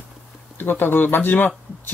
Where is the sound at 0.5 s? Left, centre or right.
Left.